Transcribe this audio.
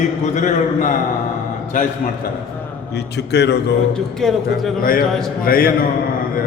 ಈ ಕುದುರೆಗಳನ್ನ ಚಾಯ್ಸ್ ಮಾಡ್ತಾರೆ. ಈ ಚುಕ್ಕೆ ಇರೋದು. ಚುಕ್ಕೆ ಇರೋ ಕುದುರೆಗಳನ್ನ choice ಮಾಡ್ತಾರೆ. ಲಯನು.